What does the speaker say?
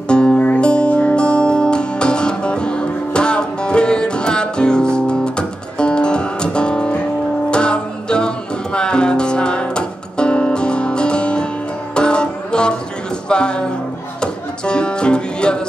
I've paid my dues. I've done my time. I've walked through the fire to get to the other.